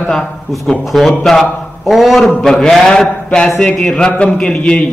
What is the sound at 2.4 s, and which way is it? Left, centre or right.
A man's voice, centre.